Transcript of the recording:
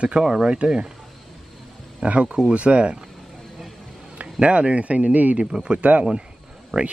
The car right there. Now how cool is that? Now the only thing you need is to put that one right